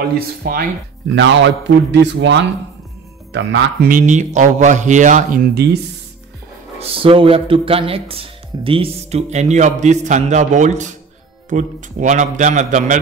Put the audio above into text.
All is fine. Now I put this one, the Mac Mini, over here in this. So we have to connect this to any of these Thunderbolt. Put one of them at the middle.